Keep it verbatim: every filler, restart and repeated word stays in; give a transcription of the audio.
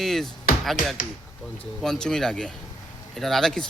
আগে আর কি, পঞ্চমীর আগে। এটা রাধাকৃষ্ণ।